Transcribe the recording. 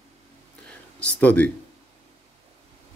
Study.